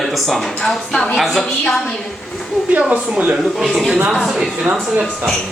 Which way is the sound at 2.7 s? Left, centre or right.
Right.